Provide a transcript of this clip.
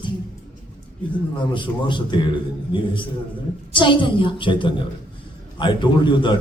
ಇದನ್ನು ನಾನು ಸುಮಾರು ಸತಿ ಹೇಳಿದ್ದೀನಿ. ನೀವು ಹೆಸರು ಹೇಳಿದ್ರೆ? ಚೈತನ್ಯ. ಚೈತನ್ಯ ಅವರೇ, I told you that.